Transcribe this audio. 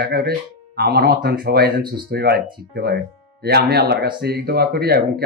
করে আমার মতন সবাই যেন সুস্থ হয়ে বাড়ি ফিরতে পারে, এই আমি আল্লাহর কাছে এই দোয়া করি। এবং কি।